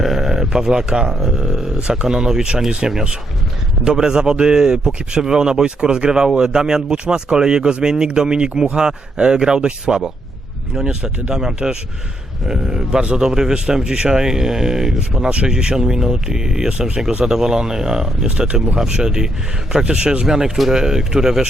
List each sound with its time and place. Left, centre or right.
0.0 s a sound: centre
1.1 s speech: centre
18.3 s speech: right
20.2 s speech: centre